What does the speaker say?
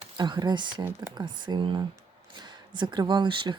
Агресія така сильна. Закривали шляхи.